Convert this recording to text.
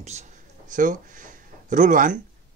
So rule 1.